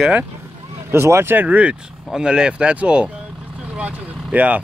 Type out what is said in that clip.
Okay. Just watch that root on the left, that's all. Just to the right of it. Yeah.